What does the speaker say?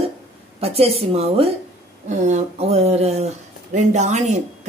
பச்சரிசி மாவு, ஒரு 2 ஆனியன்.